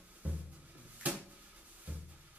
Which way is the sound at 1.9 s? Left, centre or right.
Right.